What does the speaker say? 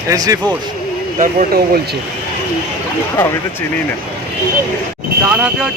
SG4। তারপরটা ও বলছে। আমি তো চিনি না। ডান হাতে।